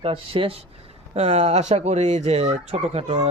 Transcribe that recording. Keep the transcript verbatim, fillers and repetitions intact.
কাজ শেষ। আশা করি যে ছোটোখাটো।